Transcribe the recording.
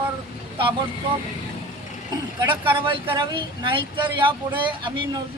ताबडतोब कडक कारवाई करावी, नाहीतर यापुढे आम्ही.